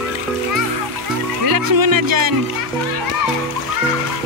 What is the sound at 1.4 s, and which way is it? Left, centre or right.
Music, right.